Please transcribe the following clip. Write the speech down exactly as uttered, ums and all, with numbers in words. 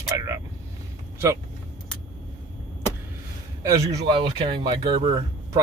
Light it up. So, as usual, I was carrying my Gerber.